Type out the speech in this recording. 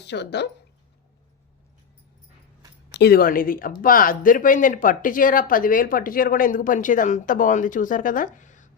చూద్దాం. ఇదిగోండి, ఇది అబ్బా అద్దరిపోయిందండి పట్టు చీర. 10,000 పట్టు చీర కూడా ఎందుకు పనిచేది, అంత బాగుంది. చూసారు కదా.